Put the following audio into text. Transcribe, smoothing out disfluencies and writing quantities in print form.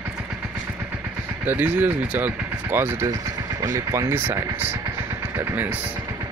The diseases which are caused is only fungicides. That means